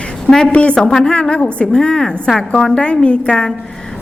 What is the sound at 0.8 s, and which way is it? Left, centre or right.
Speech, centre.